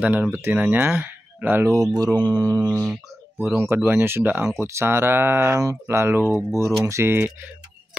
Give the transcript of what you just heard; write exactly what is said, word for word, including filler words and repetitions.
Dan betinanya. Lalu burung burung keduanya sudah angkut sarang, lalu burung si.